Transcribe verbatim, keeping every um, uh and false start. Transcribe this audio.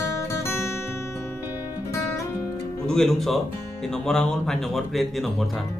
উদু গেলুং স তিন নম্বর আঙুল পাঁচ নম্বর ফ্রেট দুই নম্বর থার।